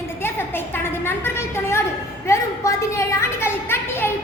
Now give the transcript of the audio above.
இந்த தேசத்தை தனது நண்பர்கள் துணையோடு வெறும் 17 ஆண்டுகளில் கட்டி.